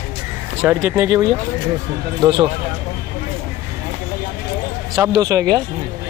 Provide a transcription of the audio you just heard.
Shirt कितने की भैया? 200। सब 200 है क्या?